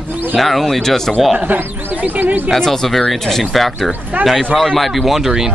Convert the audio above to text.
Not only just a wall. That's also a very interesting factor. Now you probably might be wondering,